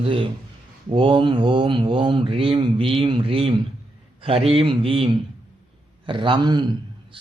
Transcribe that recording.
ஓம் ஓம் ஓம் ரீம் வீம் ரீம் ஹரீம் வீம் ரம்.